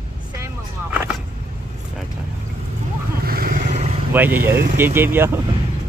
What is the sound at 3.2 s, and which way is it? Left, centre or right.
Vehicle, right.